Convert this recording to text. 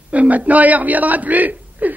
Mais maintenant, il reviendra plus.